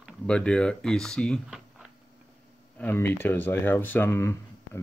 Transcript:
But they are AC meters. I have some.